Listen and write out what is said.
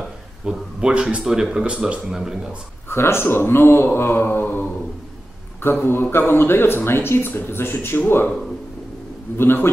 Вот больше история про государственные облигации. Хорошо, но как вам удается найти, так сказать, за счет чего вы находите